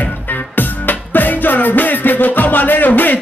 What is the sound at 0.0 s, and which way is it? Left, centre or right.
Music, left.